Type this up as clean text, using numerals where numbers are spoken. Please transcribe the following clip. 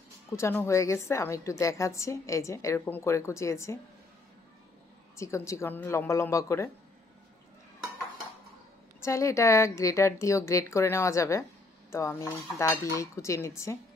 কুচানো হয়ে গেছে, আমি একটু দেখাচ্ছি। এই যে এরকম করে কুচিয়েছি, চিকন চিকন লম্বা লম্বা করে। চাইলে এটা গ্রেটার দিয়েও গ্রেট করে নেওয়া যাবে, তো আমি দা দিয়েই কুচিয়ে নিচ্ছি।